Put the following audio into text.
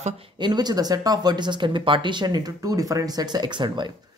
In which the set of vertices can be partitioned into two different sets X and Y.